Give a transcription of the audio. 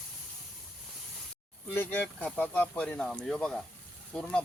Duplicate खताचा परिणाम यो बघा पूर्ण.